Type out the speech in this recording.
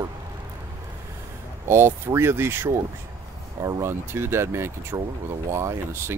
All three of these shores are run to the Deadman controller with a Y and a single.